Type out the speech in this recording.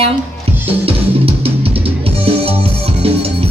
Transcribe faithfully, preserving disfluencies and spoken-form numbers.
ม